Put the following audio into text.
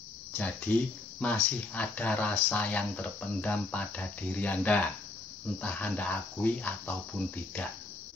Jadi masih ada rasa yang terpendam pada diri Anda, entah Anda akui ataupun tidak.